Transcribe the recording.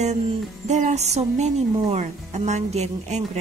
There are so many more among the